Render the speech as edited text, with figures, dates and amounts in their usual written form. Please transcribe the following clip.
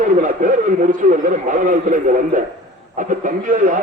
நான் தேர்தல் முடிச்சு ஒரு தடவை மழை காலத்துல இங்க வந்தேன். அப்ப தம்பியா.